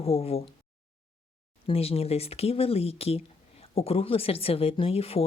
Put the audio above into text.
Нижні листки великі, округло-серцевидної форми.